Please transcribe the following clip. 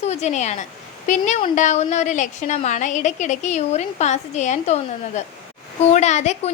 സൂചനയാണ്. പിന്നെ ഉണ്ടാകുന്ന ഒരു ലക്ഷണമാണ് ഇടയ്ക്കിടയ്ക്ക് യൂറിൻ പാസ് ചെയ്യാൻ തോന്നുന്നത്. കൂടാതെ.